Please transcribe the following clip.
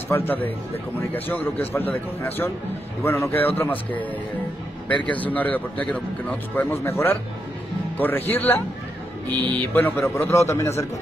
Falta de comunicación, creo que es falta de coordinación y bueno, no queda otra más que ver que es un área de oportunidad que nosotros podemos mejorar, corregirla y bueno, pero por otro lado también hacer.